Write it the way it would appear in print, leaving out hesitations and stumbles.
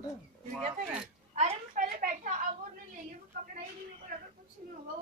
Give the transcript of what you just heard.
अरे मैं पहले बैठा, अब वो ने ले लिया, मैं पकड़ा ही नहीं, मेरे को लगा कुछ नहीं होगा।